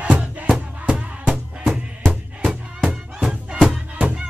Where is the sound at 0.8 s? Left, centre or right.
Right.